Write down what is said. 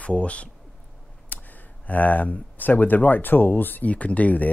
Force. So with the right tools you can do this.